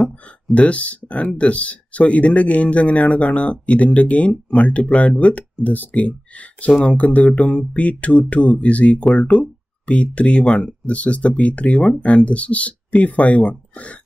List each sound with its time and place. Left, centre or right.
0.6 s speech: left